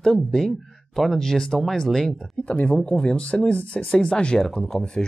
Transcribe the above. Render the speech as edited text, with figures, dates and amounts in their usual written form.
Também torna a digestão mais lenta. E também, vamos convenhamos, você exagera quando come